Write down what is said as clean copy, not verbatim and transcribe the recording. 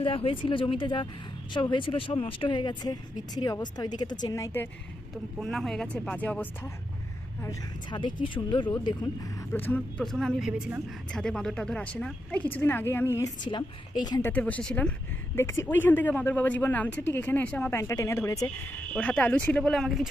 যা হয়েছিল জমিতে, যা সব হয়েছিল সব নষ্ট হয়ে গেছে, বিচ্ছিরি অবস্থা। ওইদিকে তো চেন্নাইতে তো বন্যা হয়ে গেছে, বাজে অবস্থা। আর ছাদে কি সুন্দর রোদ দেখুন। প্রথমে প্রথমে আমি ভেবেছিলাম ছাদে বাঁদর টাদর আসে না, এই কিছুদিন আগে আমি এসেছিলাম, এইখানটাতে বসেছিলাম, দেখছি ওইখান থেকে বাঁদর বাবা জীবন নামছে, ঠিক এখানে এসে আমার প্যান্টটা টেনে ধরেছে। ওর হাতে আলু ছিল বলে আমাকে কিছু।